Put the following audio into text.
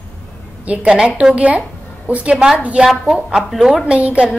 ये कनेक्ट हो गया है। उसके बाद ये आपको अपलोड नहीं करना।